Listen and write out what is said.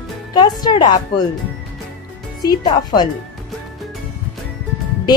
Custard apple, Sitaphal.